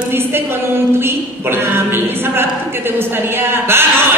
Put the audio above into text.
Respondiste con un tweet a Melissa Rapp que te gustaría. Ah, no.